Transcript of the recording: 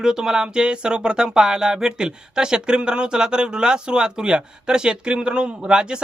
Video तुम्हाला आमचे सर्वप्रथम पाहायला भेटतील. तर शेतकरी मित्रांनो, चला तर व्हिडिओला सुरुवात करूया. तर शेतकरी मित्रांनो, राज्य